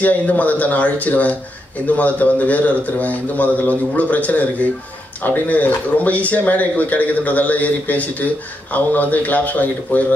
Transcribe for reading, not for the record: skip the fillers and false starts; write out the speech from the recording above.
இந்து மதத்தை நான் அழிச்சிருவேன், இந்து மதத்தை வந்து வேறு அறுத்துருவேன், இந்து மதத்தில் வந்து இவ்வளோ பிரச்சனை இருக்குது அப்படின்னு ரொம்ப ஈஸியாக மேடை கிடைக்குதுன்றதெல்லாம் ஏறி பேசிட்டு அவங்க வந்து கிளாப்ஸ் வாங்கிட்டு போயிடுற.